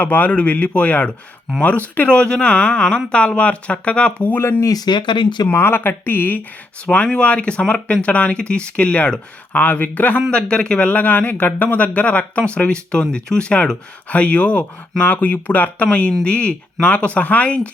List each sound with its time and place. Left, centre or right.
0.0 s speech: left
5.5 s speech: left
6.8 s speech: left
10.3 s speech: centre
10.9 s speech: left
15.9 s speech: left